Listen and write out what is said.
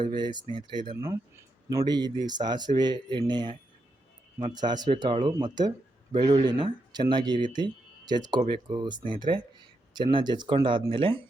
ಸ್ನೇಹಿತರೆ, ಇದನ್ನು ನೋಡಿ, ಇದು ಸಾಸಿವೆ ಎಣ್ಣೆ ಮತ್ತು ಸಾಸಿವೆ ಕಾಳು ಮತ್ತು ಬೆಳ್ಳುಳ್ಳಿನ ಚೆನ್ನಾಗಿ ಈ ರೀತಿ ಜಜ್ಕೋಬೇಕು ಸ್ನೇಹಿತರೆ. ಚೆನ್ನಾಗಿ ಜಜ್ಕೊಂಡಾದಮೇಲೆ.